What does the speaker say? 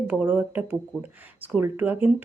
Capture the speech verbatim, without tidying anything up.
বড় একটা পুকুর। স্কুলটা কিন্তু।